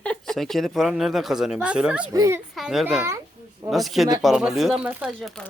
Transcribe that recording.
Sen kendi paranı nereden kazanıyorsun? Bir söyler misin bana? Nereden? Nasıl kendi paran oluyor? Babasına mesaj yapar.